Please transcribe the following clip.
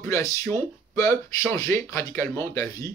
Populations peuvent changer radicalement d'avis.